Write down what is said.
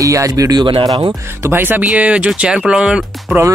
ये आज वीडियो बना रहा हूँ। तो भाई साहब ये जो चैन प्रॉब्लम